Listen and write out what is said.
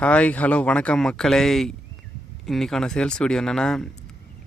Hi, hello, வணக்கம் மக்களே. இன்றைக்கான சேல்ஸ் வீடியோ என்னென்னா,